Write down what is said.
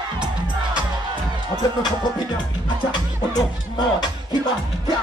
I tell me fuck up in ya, acha, oh no, more, kiba.